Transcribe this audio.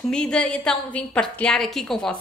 Comida, então vim partilhar aqui com vocês.